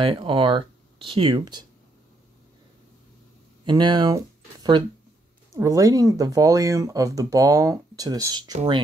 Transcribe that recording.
R cubed. And now for relating the volume of the ball to the string.